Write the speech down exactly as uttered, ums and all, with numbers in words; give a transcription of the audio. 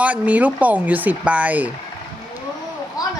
มีลูกโป่งอยู่สิบใบ โอ้ข้อ